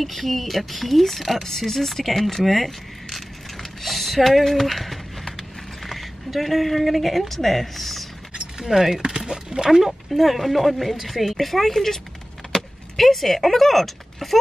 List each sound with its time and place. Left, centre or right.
0.0 s a woman's voice: centre
8.5 s speech: centre
10.1 s speech: centre